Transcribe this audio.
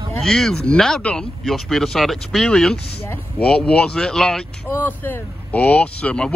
You've now done your Speediside experience. Yes. What was it like? Awesome. Awesome. And